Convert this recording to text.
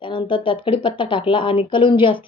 त्यानंतर त्यात कढीपत्ता टाकला आणि कलौंजी असते.